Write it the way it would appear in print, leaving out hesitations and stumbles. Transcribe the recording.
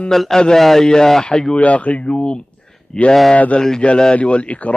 الأذى يا حي يا قيوم يا ذا الجلال والإكرام.